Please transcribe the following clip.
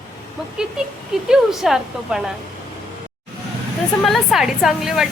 मग किती किती हुशार तो पणा. तसं मला साडी चांगली वाटते.